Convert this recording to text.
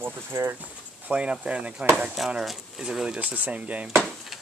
More prepared playing up there and then coming back down, or is it really just the same game?